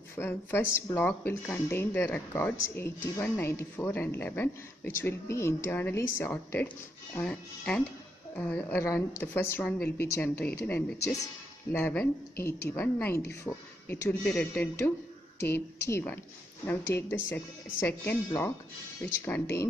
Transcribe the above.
First block will contain the records 81, 94 and 11, which will be internally sorted, and the first run will be generated, and which is 11, 81, 94. It will be written to tape T1. Now take the second block, which contains